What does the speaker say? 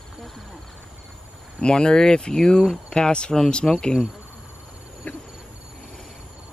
Wonder if you pass from smoking.